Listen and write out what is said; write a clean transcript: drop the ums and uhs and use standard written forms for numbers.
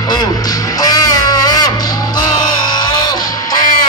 Oh, oh, oh, oh.